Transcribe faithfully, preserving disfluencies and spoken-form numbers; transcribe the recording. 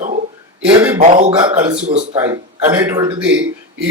ఏవి బావుగా కలిసి వస్తాయి అనేటువంటిది ఈ.